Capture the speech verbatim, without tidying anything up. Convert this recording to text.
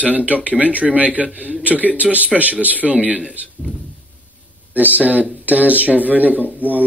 Turned documentary maker took it to a specialist film unit. They said, Des, you've only got one.